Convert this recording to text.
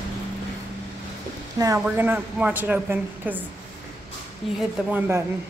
Now we're gonna watch it open because you hit the one button.